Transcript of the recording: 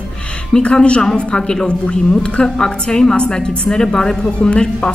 Մի քանի ժամով փակելով բուհի մուտքը, ակցիայի մասնակիցները բարեփոխումներ։